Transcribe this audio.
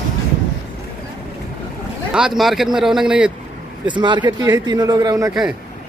आज मार्केट में रौनक नहीं है, इस मार्केट की यही तीनों लोग रौनक हैं।